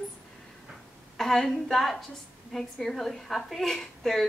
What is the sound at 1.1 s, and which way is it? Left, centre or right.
Speech, centre.